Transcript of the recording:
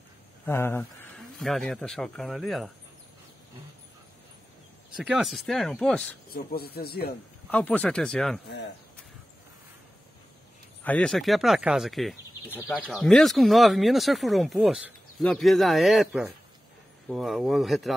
Ah, a galinha tá chocando ali, ó. Isso aqui é uma cisterna, um poço? Esse é um poço artesiano. Ah, o poço artesiano. É. Aí esse aqui é pra casa aqui. Esse é pra casa. Mesmo com 9 minas, o senhor furou um poço? Não, porque na época, o ano retrasado.